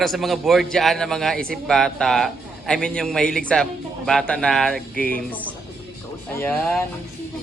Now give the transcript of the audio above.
Sa mga board dyan na mga isip bata, I mean yung mahilig sa bata na games. Ayan.